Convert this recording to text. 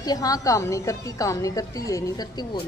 कि हाँ काम नहीं करती, काम नहीं करती, ये नहीं करती, वो।